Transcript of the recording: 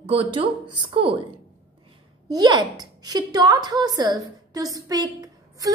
Go to school. Yet she taught herself to speak.